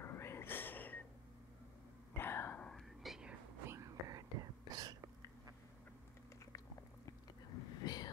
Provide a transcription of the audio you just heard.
Wrists down to your fingertips. Feel.